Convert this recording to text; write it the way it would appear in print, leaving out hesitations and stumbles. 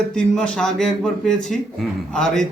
3 মাস আগে একবার পেয়েছি, আর এই।